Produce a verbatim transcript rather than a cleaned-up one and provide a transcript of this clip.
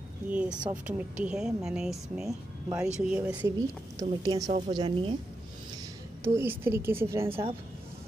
ये सॉफ्ट मिट्टी है, मैंने इसमें बारिश हुई है वैसे भी तो मिट्टियाँ सॉफ्ट हो जानी है। तो इस तरीके से फ्रेंड्स आप।